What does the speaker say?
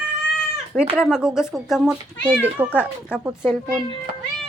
Wait ra, magugas kog kamot kay di ko ka kapot cellphone.